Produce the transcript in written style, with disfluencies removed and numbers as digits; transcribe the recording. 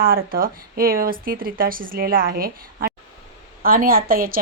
अर्थ हे व्यवस्थितरित्या शिजलेलं आहे. आणि आता याच्या.